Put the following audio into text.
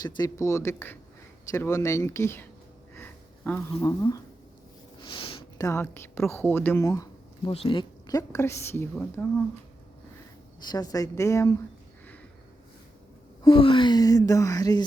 Цей плодик червоненький. Ага. Так, проходимо. Боже, як красиво, да. Зараз зайдемо. Ой, да.